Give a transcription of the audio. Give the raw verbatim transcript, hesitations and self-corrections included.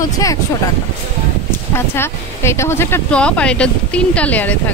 হচ্ছে একশো টাকা। আচ্ছা, এটা হচ্ছে একটা টপ আর এটা তিনটা লেয়ারে থাকে।